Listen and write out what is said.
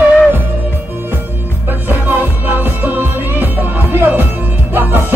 Vencemos la oscuridad. Dígalo. La pasión.